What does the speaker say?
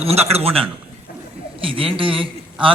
ముందు అక్కడ పోండాడు. ఇదేంటి?